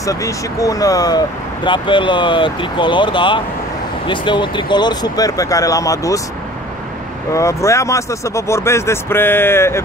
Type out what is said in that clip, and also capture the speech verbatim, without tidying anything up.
Să vin și cu un uh, drapel uh, tricolor, da? Este un tricolor super pe care l-am adus. Uh, vroiam astăzi să vă vorbesc despre